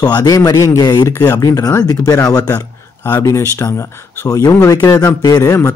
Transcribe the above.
So அதே மாதிரியே இங்கே இருக்குது அப்படின்றனால இதுக்கு பேர் அவதார் அப்படின்னு வச்சுட்டாங்க. ஸோ இவங்க வைக்கிறது தான் பேர்.